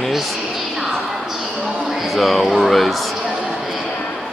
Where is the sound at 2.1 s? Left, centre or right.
Centre.